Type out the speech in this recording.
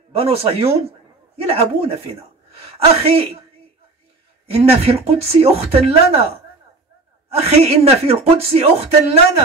بنو صهيون يلعبون فينا. أخي إن في القدس أختا لنا، أخي إن في القدس أختا لنا.